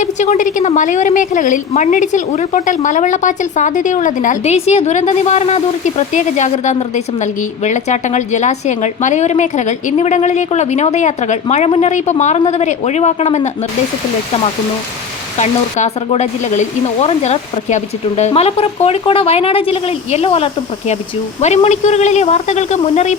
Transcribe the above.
ലഭിച്ചുകൊണ്ടിരിക്കുന്ന മലയോര മേഖലകളിൽ മണ്ണിടിച്ചിൽ, ഉരുൾപൊട്ടൽ, മലവെള്ളപ്പാച്ചിൽ സാധ്യതയുള്ളതിനാൽ ദേശീയ ദുരന്ത നിവാരണ അതോറിറ്റി പ്രത്യേക ജാഗ്രതാ നിർദ്ദേശം നൽകി. വെള്ളച്ചാട്ടങ്ങൾ, ജലാശയങ്ങൾ, മലയോര മേഖലകൾ എന്നിവിടങ്ങളിലേക്കുള്ള വിനോദയാത്രകൾ മഴ മുന്നറിയിപ്പ് മാറുന്നതുവരെ ഒഴിവാക്കണമെന്ന് നിർദ്ദേശത്തിൽ വ്യക്തമാക്കുന്നു. കണ്ണൂർ, കാസർഗോഡ് ജില്ലകളിൽ ഇന്ന് ഓറഞ്ച് അലർട്ട് പ്രഖ്യാപിച്ചിട്ടുണ്ട്. മലപ്പുറം, കോഴിക്കോട്, വയനാട് ജില്ലകളിൽ യെല്ലോ അലർട്ടും പ്രഖ്യാപിച്ചു. വരും മണിക്കൂറുകളിലെ വാർത്തകൾക്ക് മുന്നറിയിപ്പ്.